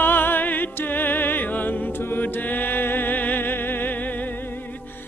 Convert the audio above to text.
Day unto day.